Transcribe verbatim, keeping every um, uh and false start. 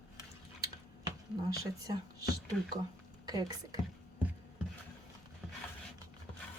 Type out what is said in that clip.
Наша ця штука, кексик.